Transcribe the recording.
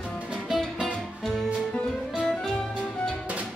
(no speech)